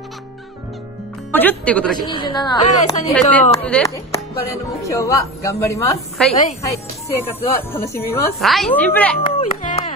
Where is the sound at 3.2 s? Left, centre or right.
Centre.